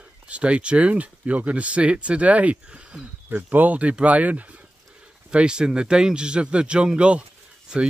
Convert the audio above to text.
Stay tuned, you're going to see it today with Baldy Brian facing the dangers of the jungle to